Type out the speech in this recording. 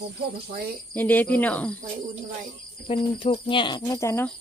ผมพวกมาคอย นี่เด้พี่น้อง คอยอุ่นไว้ เพิ่นทุกข์ยากเนาะจ้ะเนาะ